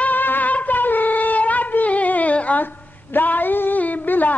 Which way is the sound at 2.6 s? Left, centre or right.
Left.